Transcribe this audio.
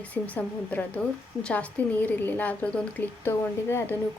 ಸಮುದ್ರದ್ದು ಜಾಸ್ತಿ ನೀರಿರಲಿಲ್ಲ, ಅದ್ರದ್ದೊಂದು ಕ್ಲಿಕ್ ತೊಗೊಂಡಿದ್ದೆ, ಅದನ್ನು.